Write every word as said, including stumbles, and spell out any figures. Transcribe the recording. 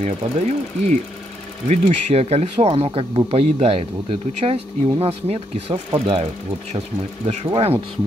Я подаю, и ведущее колесо, оно как бы поедает вот эту часть, и у нас метки совпадают. Вот сейчас мы дошиваем, вот.